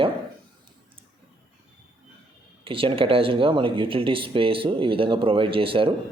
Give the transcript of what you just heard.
కిచెన్కి అటాచ్డ్గా మనకి utility space ఈ విధంగా ప్రొవైడ్ చేశారు.